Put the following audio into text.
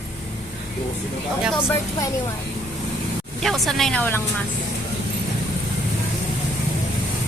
October 21. Hindi ako sanay na walang mask.